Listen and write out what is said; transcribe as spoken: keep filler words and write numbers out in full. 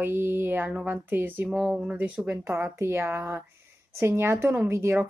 Poi al novantesimo uno dei subentrati ha segnato, non vi dirò.